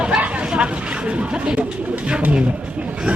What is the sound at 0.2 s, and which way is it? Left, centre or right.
Speech, right.